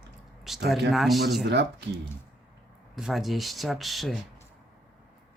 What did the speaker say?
Tak jak numer 14, zdrapki. 23.